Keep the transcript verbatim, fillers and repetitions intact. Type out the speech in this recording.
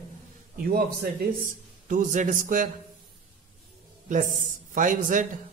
U of z is two z square plus five z.